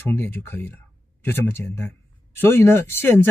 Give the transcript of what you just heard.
充电就可以了，就这么简单。所以呢，现在。